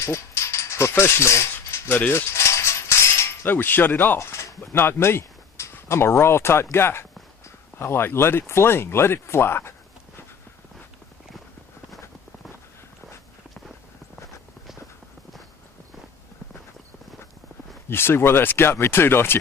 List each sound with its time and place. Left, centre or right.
0.0 s a sound: left
2.0 s speech: left
2.3 s mechanisms: left
3.4 s speech: left
17.8 s speech: left